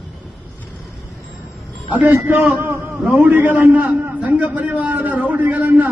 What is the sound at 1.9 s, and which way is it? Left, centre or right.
A man's voice, right.